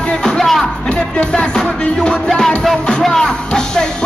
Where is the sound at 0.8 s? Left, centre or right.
Centre.